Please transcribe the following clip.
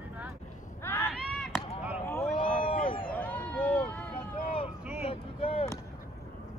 Boy.